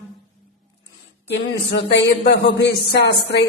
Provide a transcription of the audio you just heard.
Kim ശ്രുതൈർബഹുഭിഃ ശാസ്ത്രൈ.